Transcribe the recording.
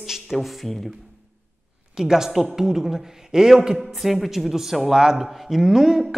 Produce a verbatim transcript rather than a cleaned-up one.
Teu filho, que gastou tudo, eu que sempre tive do seu lado e nunca